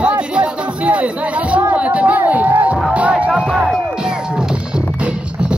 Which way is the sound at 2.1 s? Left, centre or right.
Right.